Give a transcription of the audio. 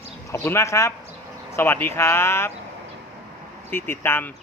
ขอบคุณมากครับ สวัสดีครับ ที่ติดตาม